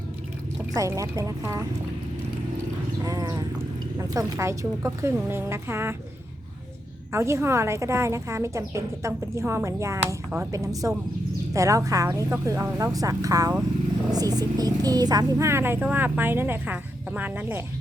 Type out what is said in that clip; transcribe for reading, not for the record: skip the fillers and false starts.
ต้องใส่แมสเลยนะคะ น้ำส้มสายชูก็ครึ่งหนึ่งนะคะ เอายี่ห้ออะไรก็ได้นะคะ ไม่จำเป็นจะต้องเป็นยี่ห้อเหมือนยาย ขอให้เป็นน้ำส้ม แต่เหล้าขาวนี่ก็คือเอาเหล้าสักขาว 40 ดีกรี35 อะไรก็ว่าไปนั่นแหละค่ะ ประมาณนั้นแหละ